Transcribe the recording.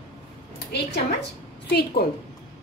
1 चम्मच sweet corn.